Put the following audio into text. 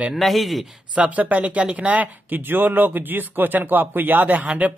नहीं जी, सबसे पहले क्या लिखना है कि जो लोग जिस क्वेश्चन को आपको याद है 100।